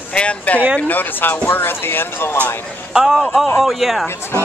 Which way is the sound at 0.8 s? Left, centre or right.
Left.